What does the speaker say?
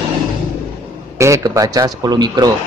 Oke, kebaca 10 mikro.